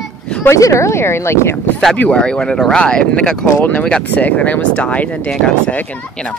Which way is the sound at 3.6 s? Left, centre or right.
Left.